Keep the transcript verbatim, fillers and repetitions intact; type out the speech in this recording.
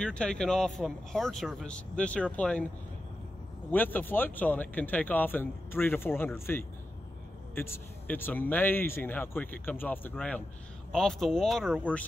You're taking off from hard surface, this airplane with the floats on it can take off in three to four hundred feet. It's, it's amazing how quick it comes off the ground. Off the water, we're